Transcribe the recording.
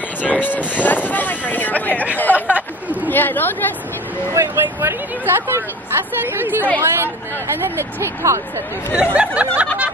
That's what I'm like right here. I'm like, okay. Yeah, don't dress me. Wait, what did you do? I said 3, 2, 1, and then the TikTok said 3, 2, 1.